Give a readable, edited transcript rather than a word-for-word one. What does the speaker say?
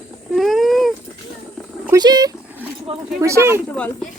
খুশি খুশি।